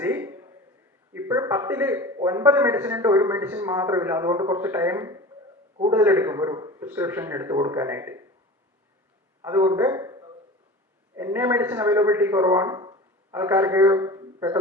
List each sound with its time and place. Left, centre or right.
0.0 s a sound: centre
1.1 s a man's voice: centre
9.4 s a man's voice: centre